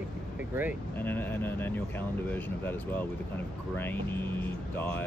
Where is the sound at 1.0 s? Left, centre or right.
Centre.